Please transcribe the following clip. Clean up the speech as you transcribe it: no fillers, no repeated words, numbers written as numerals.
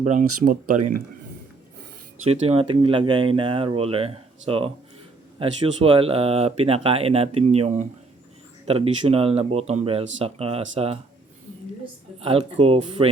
Sobrang smooth pa rin. So ito yung ating nilagay na roller. So as usual, pinakain natin yung traditional na bottom rail sa Alco frame.